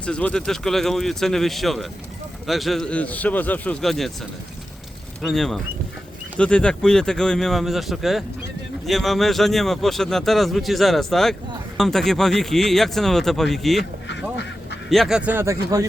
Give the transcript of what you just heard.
Złoty też kolega mówił ceny wyjściowe. Także trzeba zawsze uzgadniać ceny. To nie mam. Tutaj tak pójdę te gołębie mamy za sztukę? Nie ma męża, nie ma. Poszedł na teraz, wróci zaraz, tak? Mam takie pawiki. Jak cenowo te pawiki? Jaka cena takich pawików?